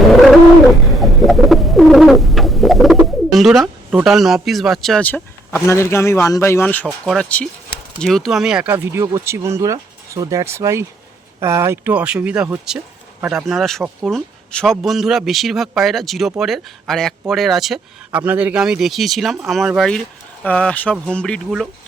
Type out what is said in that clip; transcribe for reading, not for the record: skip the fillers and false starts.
বন্ধুরা, total 9 piece বাচ্চা আছে। আপনাদেরকে আমি one by one শখ করাচ্ছি। যেহেতু আমি একা ভিডিও করছি বন্ধুরা, so that's why একটু অসুবিধা হচ্ছে, বাট আপনারা শখ করুন। সব বন্ধুরা, বেশিরভাগ পায়রা 0 পরের আর 1 পরের আছে। আপনাদেরকে আমি দেখিয়েছিলাম আমার বাড়ির সব হোমব্রিডগুলো।